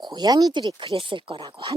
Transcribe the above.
고양이들이 그랬을 거라고.